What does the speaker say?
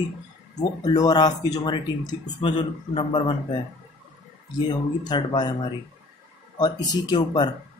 वो lower half की जो हमारी टीम थी उसमें जो नंबर 1 पे है, ये होगी थर्ड बाय हमारी। और इसी के ऊपर।